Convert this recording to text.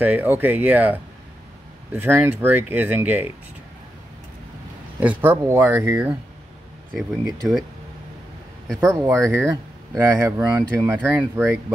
Say, okay, yeah, the transbrake is engaged. This purple wire here, see if we can get to it. This purple wire here that I have run to my transbrake